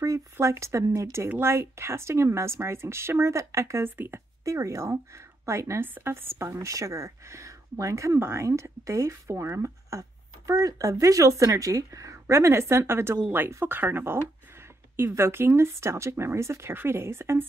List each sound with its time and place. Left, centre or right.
0.0 s speech: right
3.8 s a woman's voice: right
4.5 s speech: right
5.8 s a woman's voice: right
6.5 s speech: right
8.2 s speech: right
8.6 s a woman's voice: right